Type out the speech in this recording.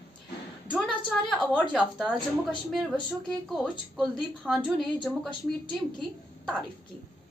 Dronacharya award याफ्ता Jammu Kashmir wushu के coach Kuldeep हांडू ने जम्मू कश्मीर टीम की तारीफ की।